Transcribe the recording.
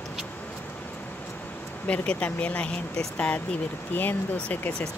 Ver que también la gente está divirtiéndose, que se